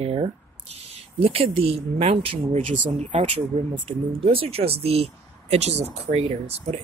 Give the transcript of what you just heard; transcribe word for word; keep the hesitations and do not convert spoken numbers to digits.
Look at the mountain ridges on the outer rim of the moon. Those are just the edges of craters, but